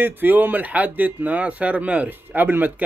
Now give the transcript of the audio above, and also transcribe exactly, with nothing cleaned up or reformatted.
في يوم الحد اتناشر مارس. قبل ما.